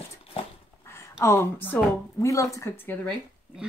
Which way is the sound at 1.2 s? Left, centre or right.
Left.